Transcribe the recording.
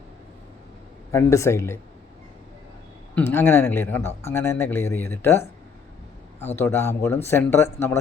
രണ്ട് സൈഡിൽ അങ്ങനെ തന്നെ ക്ലിയർ കണ്ടോ, അങ്ങനെ തന്നെ ക്ലിയർ ചെയ്തിട്ട് അകത്തോട്ട് ആംഹോളും സെൻറ്റർ നമ്മുടെ.